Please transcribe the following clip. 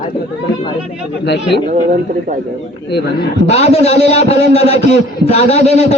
बाद झालेल्या फलंदाजाची जागा घेण्यासाठी.